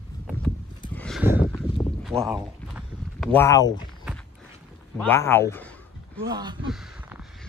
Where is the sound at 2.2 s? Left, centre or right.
Centre.